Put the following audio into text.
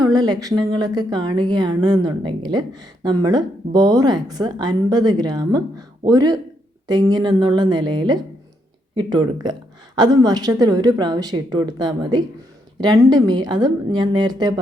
ഉള്ള ലക്ഷണങ്ങളൊക്കെ കാണുകയാണ് എന്നുണ്ടെങ്കിൽ നമ്മൾ ബോറാക്സ് 50 ഗ്രാം ഒരു തെങ്ങിനെന്നുള്ള നിലയിൽ ഇട്ട് കൊടുക്കുക. അതും വർഷത്തിൽ ഒരു പ്രാവശ്യം ഇട്ട് കൊടുത്താൽ മതി. അതും ഞാൻ നേരത്തെ